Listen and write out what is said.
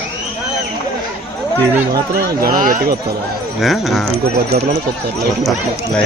దీనికి మాత్రం జనాలు గట్టిగా వస్తారు. ఏ? ఆ. ఇంకో 10 జతలోనే వస్తారు. వస్తారు.